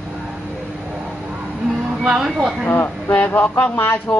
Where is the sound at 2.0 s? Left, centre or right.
Centre.